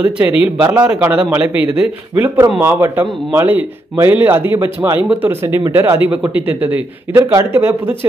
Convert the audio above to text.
புதுச்சேரியில் வரலாறு காணாத மழை பெய்தது. விழுப்புரம் மாவட்டம் மழை அதிகபட்சமாக 51 சென்டிமீட்டர் அதிக கொட்டி தீர்த்தது. இதற்கு அடுத்தபடியாக புதுச்சேரி.